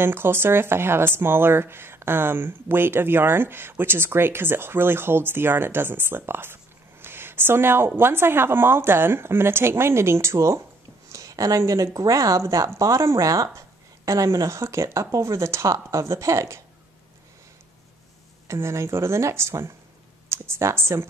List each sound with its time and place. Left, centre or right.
0.0 s a woman's voice: right
11.1 s a woman's voice: right
18.5 s a woman's voice: right